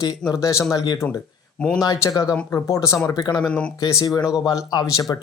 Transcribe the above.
നിർദ്ദേശം നൽകിയിട്ടുണ്ട്. 3 ആഴ്ചക്കകം report സമർപ്പിക്കണമെന്നും K C. Venugopal ആവശ്യപ്പെട്ടു.